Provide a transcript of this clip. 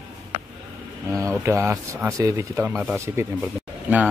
Udah AC digital mata sipit yang. Nah,